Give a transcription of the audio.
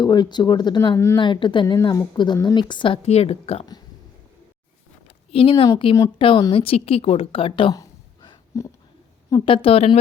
ഒഴിച്ചു കൊടുത്തിട്ട് നന്നായിട്ട് തന്നെ നമുക്കിതൊന്ന് മിക്സാക്കി എടുക്കാം. ഇനി നമുക്ക് ഈ മുട്ട ഒന്ന് ചിക്കി കൊടുക്കാം കേട്ടോ. മുട്ടത്തോരൻ.